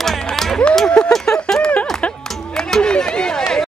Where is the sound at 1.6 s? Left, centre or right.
Left.